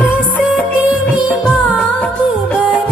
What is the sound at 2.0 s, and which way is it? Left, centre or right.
Music, left.